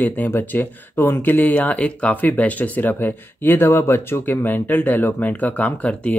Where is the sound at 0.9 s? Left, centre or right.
Left.